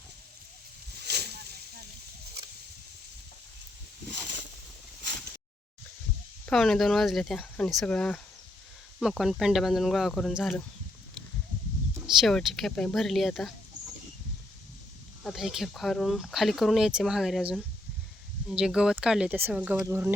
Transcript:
1:45 वाजले त्या आणि सगळं मकान पेंड्या बांधून गोळा करून झालं. शेवटची खेप आहे भरली आता. आता हे खेप खाली करून यायचे महागारी अजून. जे गवत काढले ते सगळं गवत भरून.